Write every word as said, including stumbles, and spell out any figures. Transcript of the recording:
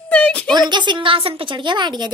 उनके सिंहासन पे चढ़ के बैठ गया।